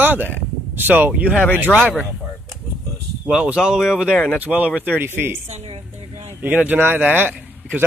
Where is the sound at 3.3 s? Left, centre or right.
Centre.